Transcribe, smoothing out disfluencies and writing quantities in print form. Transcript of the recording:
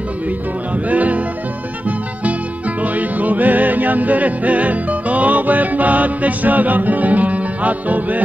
Iporãve. Toikove ñanderehe, toguepa techaga'u ha tove.